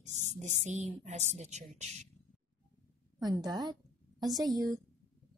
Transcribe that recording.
The same as the church. On that, as a youth,